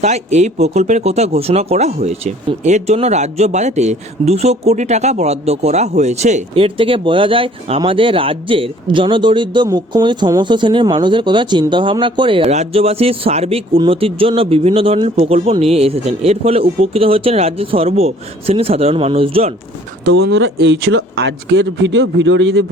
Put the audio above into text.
তাই এই প্রকল্পের কথা ঘোষণা করা হয়েছে। এর জন্য রাজ্য বাজেটে 200 কোটি টাকা বরাদ্দ করা হয়েছে। এর থেকে বোঝা যায়, আমাদের রাজ্যের জনদরিদ্র মুখ্যমন্ত্রী সমস্ত শ্রেণীর মানুষের কথা চিন্তাভাবনা করে রাজ্যবাসীর সার্বিক উন্নতির জন্য বিভিন্ন ধরনের প্রকল্প নিয়ে এসেছেন। এর ফলে উপকৃত হচ্ছেন রাজ্যের সর্ব শ্রেণীর সাধারণ মানুষজন। তো বন্ধুরা, এই ছিল আজকের ভিডিও। ভিডিওটি যদি